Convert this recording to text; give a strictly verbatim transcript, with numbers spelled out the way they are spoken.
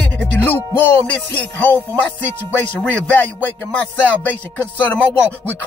If you lukewarm, this hit home for my situation. Reevaluating my salvation concerning my walk with Christ.